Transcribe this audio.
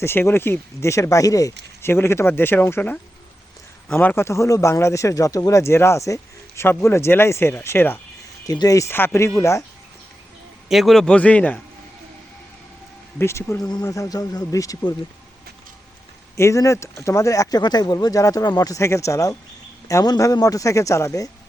তো সেগুলো কি দেশের বাহিরে? সেগুলো কি তোমার দেশের অংশ না? আমার কথা হলো, বাংলাদেশের যতগুলো জেলা আছে সবগুলো জেলাই সেরা সেরা, কিন্তু এই ছাপড়িগুলা এগুলো বোঝেই না। বৃষ্টি পড়বে মামা, যাও যাও যাও, বৃষ্টি পড়বে। এই জন্য তোমাদের একটা কথাই বলবো, যারা তোমরা মোটরসাইকেল চালাও, এমনভাবে মোটরসাইকেল চালাবে।